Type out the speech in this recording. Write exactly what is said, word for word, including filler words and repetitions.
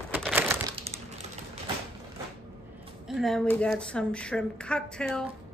And then we got some shrimp cocktail.